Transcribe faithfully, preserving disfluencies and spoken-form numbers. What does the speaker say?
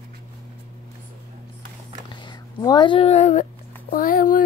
Why do I? Why am I?